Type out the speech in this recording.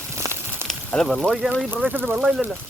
അല്ല, വെള്ളം ഒഴിക്കാൻ ഈ പ്രദേശത്ത് വെള്ളമില്ലല്ലോ.